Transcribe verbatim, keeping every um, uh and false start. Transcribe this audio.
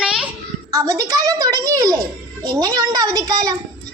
അവധിക്കാലം തുടങ്ങിയില്ലേ? എങ്ങനെയുണ്ട് അവധിക്കാലം?